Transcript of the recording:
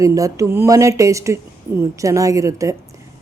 ತುಂಬಾ ಟೇಸ್ಟ್ ಚೆನ್ನಾಗಿರುತ್ತೆ.